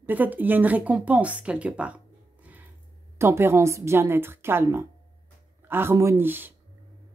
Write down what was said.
Peut-être il y a une récompense quelque part. Tempérance, bien-être, calme, harmonie.